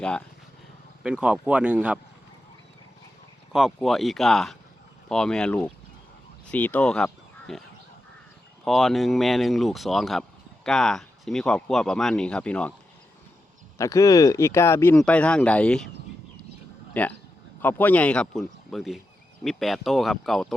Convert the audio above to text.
ก็เป็นครอบครัวหนึ่งครับ ครอบครัวอีกา พ่อแม่ลูกสี่โต้ครับเนี่ย พ่อหนึ่งแม่หนึ่งลูกสองครับกาสิมีครอบครัวประมาณนี้ครับพี่น้อง แต่คืออีกาบินไปทางใด เนี่ยครอบครัวใหญ่ครับคุณเบิ่งทีมีแปดโต้ครับเก้าโต